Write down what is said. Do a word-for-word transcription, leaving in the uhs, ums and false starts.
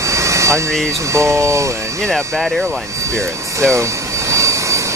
unreasonable and, you know, bad airline spirits. So.